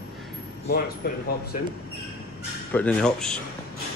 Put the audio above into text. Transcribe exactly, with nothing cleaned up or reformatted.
Mike's putting hops in. Putting in the hops.